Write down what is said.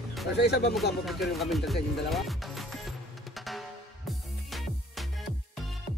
Sa isa ba magpapapicture yung kami sa inyong dalawa?